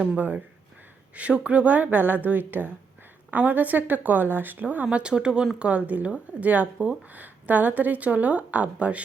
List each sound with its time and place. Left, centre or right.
1.1 s speech: right